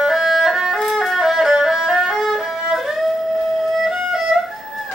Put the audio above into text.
(no speech)